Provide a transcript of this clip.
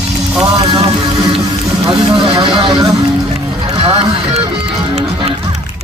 아, 저 봐주셔서 감사하고요. 아.